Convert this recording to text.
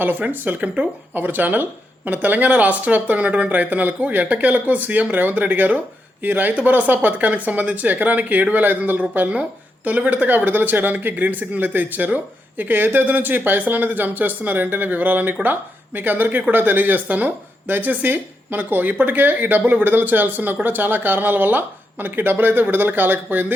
Hello friends, welcome to our channel. మన తెలంగాణ రాష్ట్ర వ్యాప్తంగా ఉన్నటువంటి రైతన్నలకు ఎట్టకేలకు సీఎం రేవంత్ రెడ్డి గారు ఈ రైతు భరోసా పథకానికి సంబంధించి ఎకరానికి 7,500 రూపాయలను తొలి విడతగా విడుదల చేయడానికి గ్రీన్ సిగ్నల్ అయితే ఇచ్చారు. ఇక ఏ తేదీ నుంచి ఈ పైసలు అనేది జమ చేస్తున్నారు ఏంటనే వివరాలన్నీ కూడా మీకు అందరికీ కూడా తెలియజేస్తాను. దయచేసి మనకు ఇప్పటికే ఈ డబ్బులు విడుదల చేయాల్సిన కూడా చాలా కారణాల వల్ల మనకి డబ్బులు అయితే విడుదల కాలేకపోయింది.